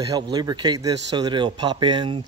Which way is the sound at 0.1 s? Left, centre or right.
Centre.